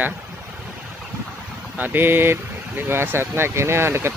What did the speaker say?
Tadi di Setneg ini dekat.